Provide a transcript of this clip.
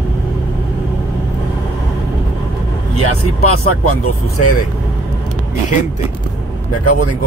Y así pasa cuando sucede. Mi gente, me acabo de encontrar.